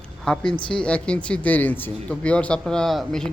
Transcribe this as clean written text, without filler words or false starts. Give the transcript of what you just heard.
Half inch, 1 ইঞ্চি, 1.5 ইঞ্চি। তো viewers, আপনারা machine.